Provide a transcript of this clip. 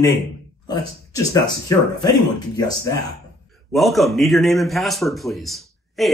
Name. Well, that's just not secure enough. Anyone could guess that. Welcome. Need your name and password, please. Hey,